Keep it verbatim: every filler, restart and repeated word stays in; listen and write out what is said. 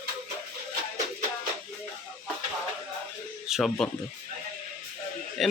সব বন্ধ।